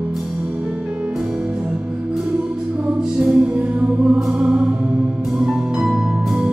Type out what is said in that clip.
Tak krótko cię miałam.